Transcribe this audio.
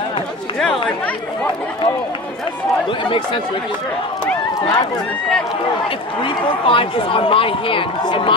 Yeah, like, Look, it makes sense, Ricky. If 3, 4, 5 is on my hand and my